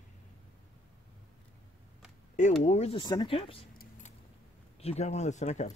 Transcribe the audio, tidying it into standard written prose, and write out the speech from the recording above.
Ew, where's the center caps? Did you grab one of the center caps?